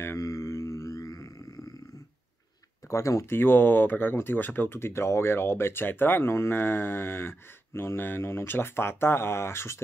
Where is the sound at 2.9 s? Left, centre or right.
Left.